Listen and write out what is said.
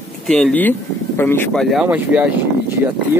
Que tem ali, pra mim espalhar umas viagens de aterro.